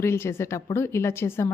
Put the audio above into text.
పూరీలు చేసేటప్పుడు ఇలా చేసామంటే.